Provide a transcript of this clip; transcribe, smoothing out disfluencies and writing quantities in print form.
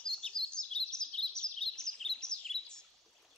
(no speech)